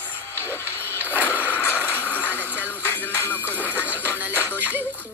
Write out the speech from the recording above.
Gotta tell him grease the memo, 'cause the time she gonna let go, she cool.